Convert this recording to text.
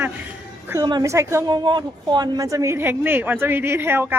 คือมันไม่ใช่เครื่องโง่ๆทุกคน มันจะมีเทคนิค มันจะมีdetail การ